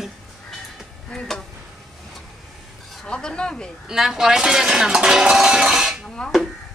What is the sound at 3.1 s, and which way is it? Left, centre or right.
Speech, centre.